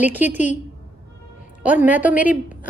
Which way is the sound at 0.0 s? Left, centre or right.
Centre.